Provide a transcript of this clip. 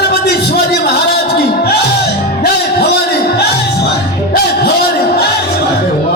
छत्रपती शिवाजी महाराज की जय! भवानी जय भवानी! अरे वा.